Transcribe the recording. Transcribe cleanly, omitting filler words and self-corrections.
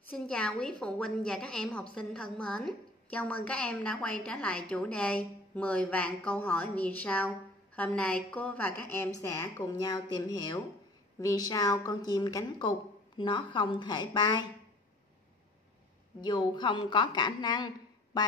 Xin chào quý phụ huynh và các em học sinh thân mến. Chào mừng các em đã quay trở lại chủ đề 10 vạn câu hỏi vì sao. Hôm nay cô và các em sẽ cùng nhau tìm hiểu vì sao con chim cánh cụt nó không thể bay. Dù không có khả năng bay.